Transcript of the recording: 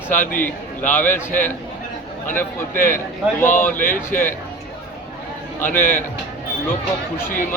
પ્રસાદી લાવે છે અને પોતે દુઆઓ લે છે અને લોકો ખુશીમાં.